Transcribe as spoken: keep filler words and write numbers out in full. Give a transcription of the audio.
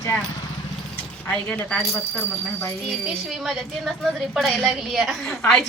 आई गेल्या तर अजिबात करमत नाही बाई. ती पिशवी माझ्या तीनच नजरी पडायला लागली आहे. आई.